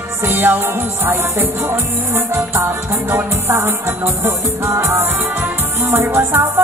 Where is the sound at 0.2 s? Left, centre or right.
Right.